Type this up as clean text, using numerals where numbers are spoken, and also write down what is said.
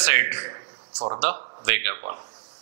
Side for the vagabond.